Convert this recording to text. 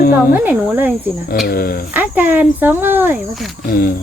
ก็เอาเงินให้หนูเลยจังซี่นะ เออ อาจารย์200ว่าซั่น เออ